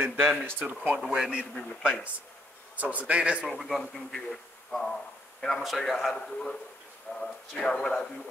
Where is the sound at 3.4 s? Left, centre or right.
Centre.